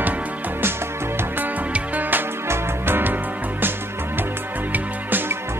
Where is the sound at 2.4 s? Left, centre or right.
Right.